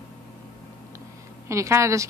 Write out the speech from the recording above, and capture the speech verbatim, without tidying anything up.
And you kind of just